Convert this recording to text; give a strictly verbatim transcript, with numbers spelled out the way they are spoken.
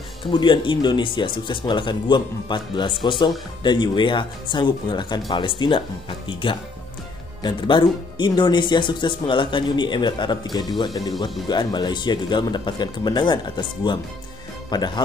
Kemudian Indonesia sukses mengalahkan Guam empat belas kosong dan U E A sanggup mengalahkan Palestina empat tiga. Dan terbaru, Indonesia sukses mengalahkan Uni Emirat Arab tiga dua dan di luar dugaan Malaysia gagal mendapatkan kemenangan atas Guam. Padahal